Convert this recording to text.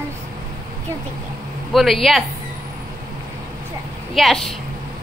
बोलो यस यश।